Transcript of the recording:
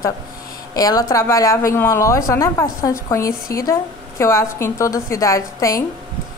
Ela trabalhava em uma loja, né, bastante conhecida, que eu acho que em toda cidade tem.